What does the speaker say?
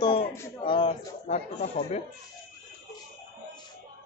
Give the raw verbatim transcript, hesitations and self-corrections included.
তো নাট্যটা হবে।